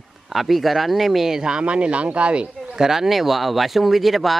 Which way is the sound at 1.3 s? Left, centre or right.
Right.